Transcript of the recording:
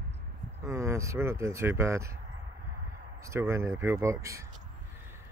So we're not doing too bad. Still round in the pillbox.